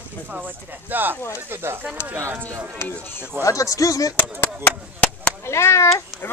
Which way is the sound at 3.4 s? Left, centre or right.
Left.